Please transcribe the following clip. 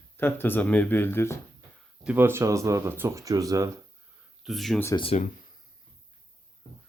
Təptəzə mebeldir. Divar kağızları da çox gözəl, düzgün seçim.